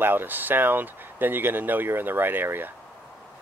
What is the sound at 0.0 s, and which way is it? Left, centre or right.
Speech, right.